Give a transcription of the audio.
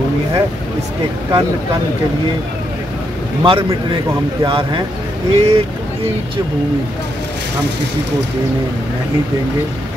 भूमि है, इसके कण कण के लिए मर मिटने को हम तैयार हैं। एक इंच भूमि हम किसी को देने नहीं देंगे।